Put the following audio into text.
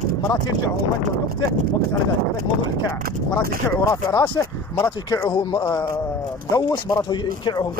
مرات يرجع وهو مد رقبته، وقس على ذلك. هذاك موضوع الكع، مرات يكع ورافع راسه، مرات يكع وهو مقوس، مرات يكع وهو.